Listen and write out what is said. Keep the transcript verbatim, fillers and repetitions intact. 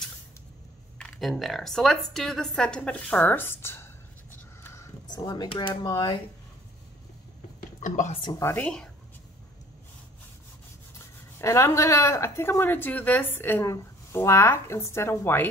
in there. So let's do the sentiment first. So let me grab my embossing buddy. And I'm gonna, I think I'm gonna do this in black instead of white.